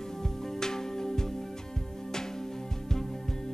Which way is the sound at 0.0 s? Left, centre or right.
Centre.